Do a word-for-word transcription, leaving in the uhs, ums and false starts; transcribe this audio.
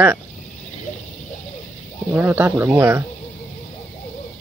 Nó tấp lụm mà.